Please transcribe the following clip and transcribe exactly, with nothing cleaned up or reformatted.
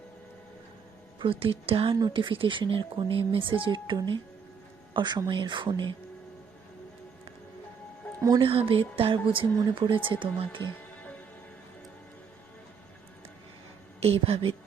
প্রতিটা নোটিফিকেশনের কোণে, মেসেজের টোনে, অসময়ের ফোনে মনে হবে তার বুঝি মনে পড়েছে তোমাকে। এইভাবে।